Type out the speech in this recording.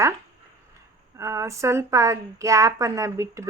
ಸ್ವಲ್ಪ ಗ್ಯಾಪನ್ನು ಬಿಟ್ಟು.